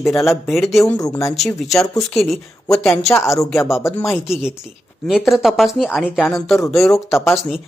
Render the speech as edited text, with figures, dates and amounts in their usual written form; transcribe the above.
शिबिराला भेट देऊन रुग्णांची विचारपूस केली व त्यांच्या आरोग्याबाबत माहिती घेतली. नेत्र तपासणी आणि त्यानंतर हृदयरोग तपासणी.